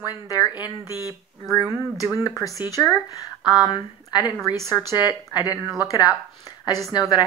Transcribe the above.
When they're in the room doing the procedure, I didn't research it. I didn't look it up. I just know that I